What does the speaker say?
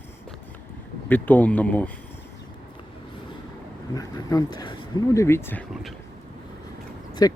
Бетонному. Ну, дивіться. От. Це.